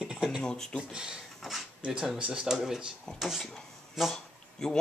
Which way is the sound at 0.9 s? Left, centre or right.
Centre.